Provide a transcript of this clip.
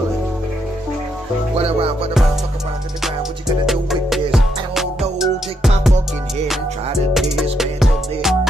Run around, run around, fuck around to the ground. What you gonna do with this? I don't know. Take my fucking head and try to dismantle it.